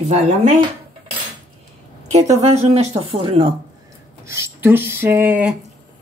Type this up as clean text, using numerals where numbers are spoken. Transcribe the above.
Βάλαμε και το βάζουμε στο φούρνο. Στους